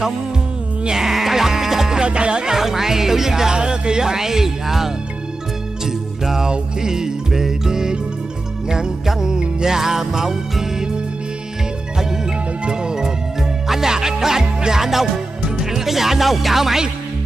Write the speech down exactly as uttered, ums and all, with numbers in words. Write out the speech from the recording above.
Không nhà. Trời ơi, trời ơi, trời ơi, trời ơi. Mày tự nhiên nhà kỳ á. Mày ờ. Chiều nào khi về đến ngang căn nhà màu tím, biết anh đang trộm nhìn. Anh nè, anh, nhà anh đâu? Cái nhà anh đâu? Chào mày.